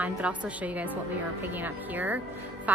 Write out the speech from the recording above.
But also show you guys what we are picking up here.